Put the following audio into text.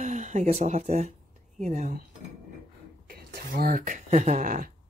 I guess I'll have to, you know, get to work.